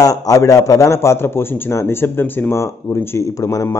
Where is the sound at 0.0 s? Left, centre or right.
Left.